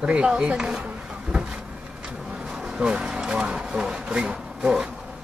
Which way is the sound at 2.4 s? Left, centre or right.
Centre.